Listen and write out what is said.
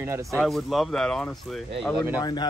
United States. I would love that, honestly. Yeah, I wouldn't mind.